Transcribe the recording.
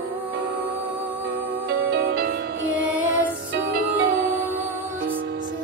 Yesus.